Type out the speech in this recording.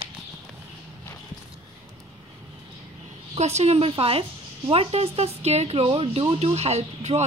Question number 5. What does the scarecrow do to help Drozd?